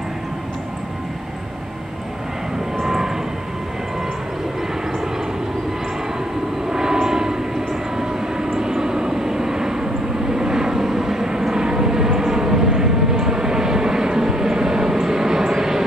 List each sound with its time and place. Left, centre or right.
2.8 s vehicle: centre
6.7 s vehicle: centre